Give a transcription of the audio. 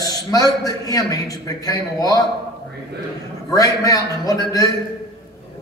Smote the image became a what? A great mountain. And what did it do?